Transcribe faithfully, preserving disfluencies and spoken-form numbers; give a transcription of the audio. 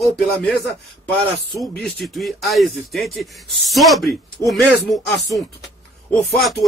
Ou pela mesa para substituir a existente sobre o mesmo assunto. O fato